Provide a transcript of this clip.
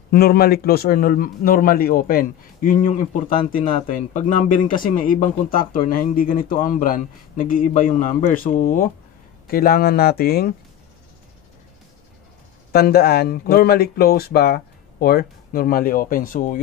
Normally close or normally open. Yun yung importante natin. Pag numbering kasi, may ibang contactor na hindi ganito ang brand, nag-iiba yung number. So, kailangan nating tandaan kung normally close ba or normally open. So,